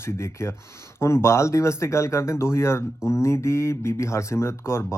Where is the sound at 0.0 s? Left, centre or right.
Left.